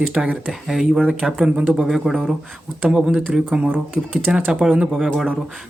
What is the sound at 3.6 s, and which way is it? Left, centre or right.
Speech, right.